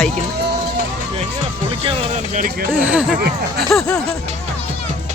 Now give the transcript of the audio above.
വായിക്കുന്നു. എങ്ങനെ പൊളിക്കാന്ന് പറഞ്ഞാൽ ചാടി കയറുന്നത്.